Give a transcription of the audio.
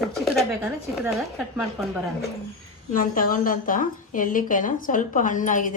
ಚಿಕ್ಕದಾಗ ಬೇಕಂದ್ರೆ ಚಿಕ್ಕದಾಗ ಕಟ್ ಮಾಡ್ಕೊಂಡು ಬರೋಣ. ನಾನು ತಗೊಂಡಂಥ ಎಳ್ಳಿಕಾಯಿನ ಸ್ವಲ್ಪ ಹಣ್ಣಾಗಿದೆ.